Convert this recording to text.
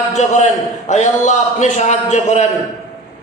সাহায্য করেন, আয় আল্লাহ, আপনি সাহায্য করেন।